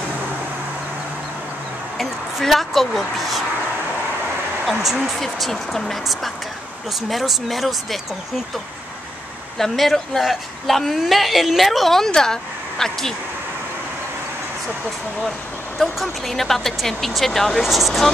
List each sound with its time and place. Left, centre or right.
2.0 s speech: centre
4.7 s speech: centre
5.2 s speech: centre
9.6 s speech: centre
15.8 s speech: centre